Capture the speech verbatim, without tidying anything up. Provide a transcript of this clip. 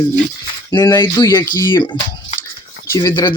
не знайду, як її чи відредагувати.